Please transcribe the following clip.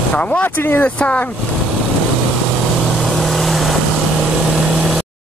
I'm watching you this time.